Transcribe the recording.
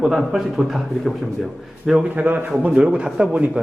보다 훨씬 좋다 이렇게 보시면 돼요. 근데 여기 제가 다 문 열고 닫다 보니까.